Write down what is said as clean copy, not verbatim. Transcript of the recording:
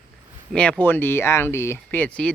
แม่โพนดีอ้างดี เพศสี